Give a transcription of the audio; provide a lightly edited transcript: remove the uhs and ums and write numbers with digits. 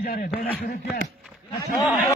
जा रहे हैं, दोनों शुरू किया। अच्छी।